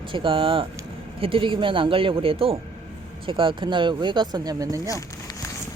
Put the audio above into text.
제가 되도록이면 안 가려고 그래도 제가 그날 왜 갔었냐면은요.